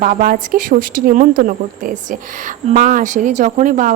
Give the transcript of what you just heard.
বাবা আজকে ষষ্ঠী নেমন্তন্ন করতে এসেছে, মা আসেনি। যখনই বাবা